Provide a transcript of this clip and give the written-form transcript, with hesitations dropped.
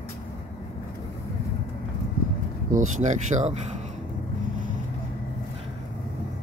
Little snack shop.